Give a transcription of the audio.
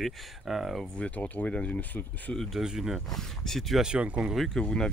Vous êtes retrouvé dans une situation incongrue que vous n'aviez